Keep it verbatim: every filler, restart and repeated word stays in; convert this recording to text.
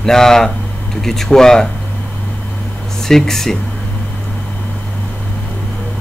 Na tukichukua six.